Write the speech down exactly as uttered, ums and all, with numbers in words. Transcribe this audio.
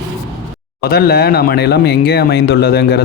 முதல்ல நம்ம நிலம் எங்கே அமைந்துள்ளதுங்கிறத.